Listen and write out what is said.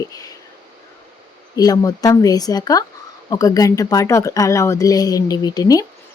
ఇలా మొత్తం వేసాక ఒక గంట పాటు అలా వదిలేయండి వీటిని.